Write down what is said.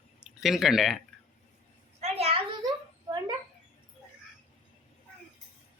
ತಿನ್ಕಂಡೆ. ಅದು ಯಾವ್ದು ಬೋಂಡ?